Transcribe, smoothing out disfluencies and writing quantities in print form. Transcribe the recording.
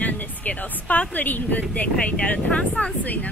なんですけど、スパークリングって書いてある炭酸水な。